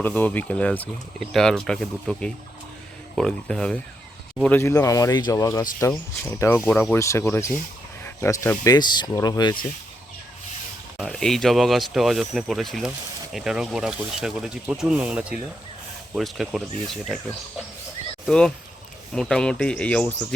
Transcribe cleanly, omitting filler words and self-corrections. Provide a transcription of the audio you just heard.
করে দেবো বিকেলে আজকে, এটা আর ওটাকে দুটোকেই করে দিতে হবে। পড়েছিল আমার এই জবা গাছটাও, এটাও গোড়া পরিষ্কার করেছি, গাছটা বেশ বড় হয়েছে। আর এই জবা গাছটা অযত্নে পড়েছিল, এটারও গোড়া পরিষ্কার করেছি, প্রচুর নোংরা ছিল, পরিষ্কার করে দিয়েছি এটাকেও। তো মোটামুটি এই অবস্থাতেই।